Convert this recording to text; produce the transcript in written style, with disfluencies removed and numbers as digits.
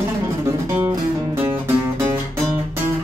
(no speech)